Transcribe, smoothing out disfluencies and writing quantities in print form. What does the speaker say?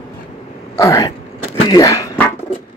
All right. Yeah.